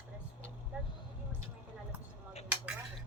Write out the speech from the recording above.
Stress ko, lalo magiging masama yung kalalabasan ng mga ginagawa ko.